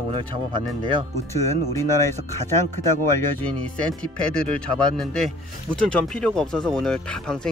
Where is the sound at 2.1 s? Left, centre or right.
Right.